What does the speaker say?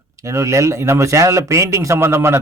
என்னோட நம்ம சேனலில் பெயிண்டிங் சம்மந்தமான.